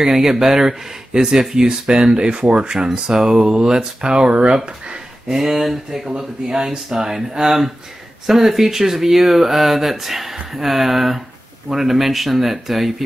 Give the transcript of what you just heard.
You're going to get better is if you spend a fortune. So let's power up and take a look at the Einstain. Some of the features of you that wanted to mention that you